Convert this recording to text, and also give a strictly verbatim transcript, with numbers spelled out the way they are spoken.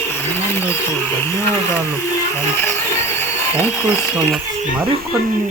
విన్నందుకు ధన్యవాదాలు friends. Thank you so much. మరికొన్ని.